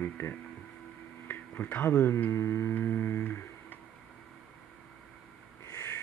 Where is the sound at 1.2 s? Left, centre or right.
Left.